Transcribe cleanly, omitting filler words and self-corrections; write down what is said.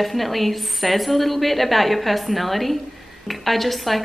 Definitely says a little bit about your personality. I just like